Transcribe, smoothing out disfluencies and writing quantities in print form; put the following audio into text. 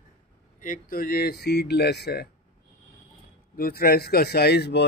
एक तो ये सीडलेस है, दूसरा इसका साइज़ बहुत।